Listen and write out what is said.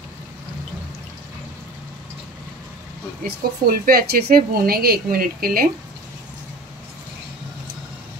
इसको फुल पे अच्छे से भूनेंगे 1 मिनट के लिए।